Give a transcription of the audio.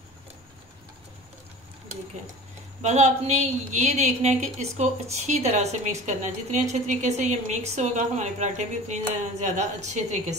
देखिए, बस आपने ये देखना है कि इसको अच्छी तरह से मिक्स करना है। जितने अच्छे तरीके से ये मिक्स होगा हमारे पराठे भी उतनी ज़्यादा अच्छे तरीके से।